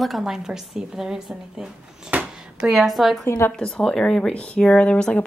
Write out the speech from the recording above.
Look online first to see if there is anything. But yeah, so I cleaned up this whole area right here. There was like a